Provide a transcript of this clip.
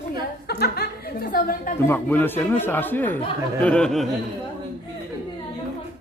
Sa sobrang tagal. Tumakbo na siya no, sa Asia eh.